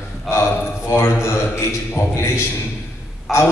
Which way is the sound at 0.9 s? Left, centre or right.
Left.